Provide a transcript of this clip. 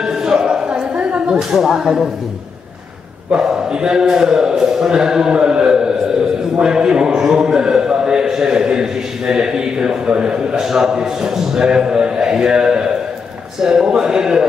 بسرعة خير الدين. واخا إذا قلنا هادو هما المهم كاين هجوم فظيع شارع ديال الجيش الملكي، كانوا خداو على كل الأشجار ديال السوق الصغير، الاحياء. الموضوع ديال.